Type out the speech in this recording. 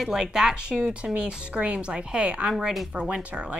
Like that shoe to me screams like, hey, I'm ready for winter.